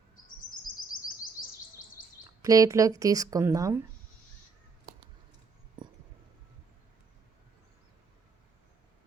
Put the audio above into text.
ప్లేట్లోకి తీసుకుందాం.